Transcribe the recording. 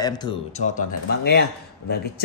Em thử cho toàn thể các bác nghe về cái.